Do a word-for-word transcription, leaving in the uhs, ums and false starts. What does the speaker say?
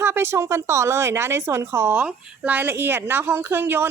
พาไปชมกันต่อเลยนะในส่วนของรายละเอียดหน้าห้องเครื่องยนต์